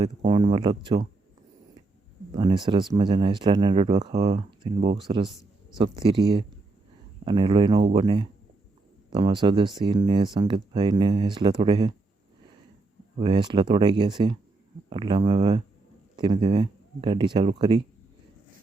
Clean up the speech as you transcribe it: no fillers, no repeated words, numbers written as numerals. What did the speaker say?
તો કોમેન્ટમાં લખજો. અને સરસ મજાના હેસલાના લાડવા ખાવાથી બહુ સરસ શક્તિ રહે અને લોહી નવું બને. તમારા સદસ્યને સંકેતભાઈને હેસલા તોડે છે. હવે હેસલા તોડાઈ ગયા છે, એટલે અમે હવે ધીમે ધીમે ગાડી ચાલુ કરી.